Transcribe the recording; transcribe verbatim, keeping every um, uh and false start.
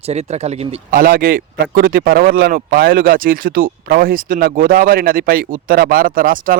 చరిత్ర కలిగింది. అలాగే ప్రకృతి పరవళ్లను పాయలుగా చీల్చుతూ ప్రవహిస్తున్న గోదావరి నదిపై ఉత్తర భారత రాష్ట్రాల.